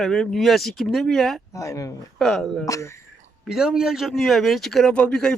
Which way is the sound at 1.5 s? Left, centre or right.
Left.